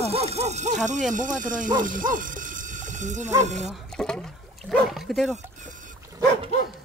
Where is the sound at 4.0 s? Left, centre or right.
Centre.